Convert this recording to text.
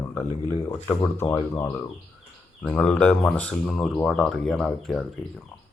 അല്ലെങ്കിൽ ഒറ്റപ്പെടുത്തുമായിരുന്നു ആളുകൾ. നിങ്ങളുടെ മനസ്സിൽ നിന്ന് ഒരുപാട് അറിയാൻ ആ വ്യക്തി ആഗ്രഹിക്കുന്നു.